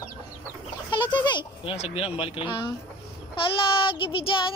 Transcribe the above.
Hala, Sasay. Kaya sagdi na, balik rin. Ah. Hala, gibidyan.